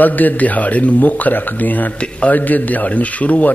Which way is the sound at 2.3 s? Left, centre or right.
Left.